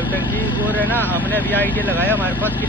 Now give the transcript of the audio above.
टंकी। और है ना, हमने अभी आइडिया लगाया, हमारे पास।